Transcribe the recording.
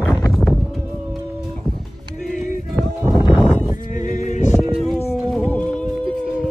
Bist du?